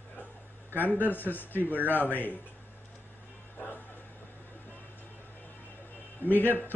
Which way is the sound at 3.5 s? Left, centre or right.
Left.